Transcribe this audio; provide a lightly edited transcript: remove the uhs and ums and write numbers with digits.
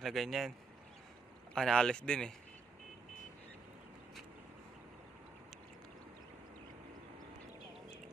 Na ganyan. Analis din eh.